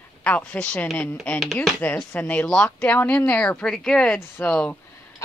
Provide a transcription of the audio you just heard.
Out fishing and use this, and they lock down in there pretty good. So.